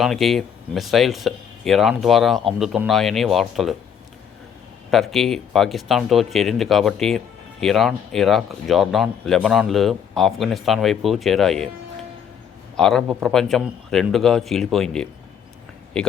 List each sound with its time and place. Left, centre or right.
0.0 s speech: centre
4.9 s speech: centre
12.7 s speech: centre